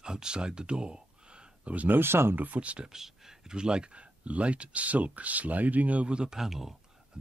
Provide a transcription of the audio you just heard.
Outside the door. There was no sound of footsteps. It was like light silk sliding over the panel.